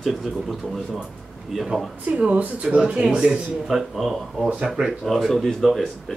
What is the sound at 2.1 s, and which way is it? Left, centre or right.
Speech, right.